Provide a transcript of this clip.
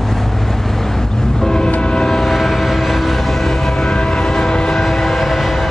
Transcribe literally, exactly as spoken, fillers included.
(no speech)